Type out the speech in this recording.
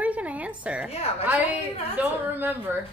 Are you gonna answer? Yeah, like I don't remember.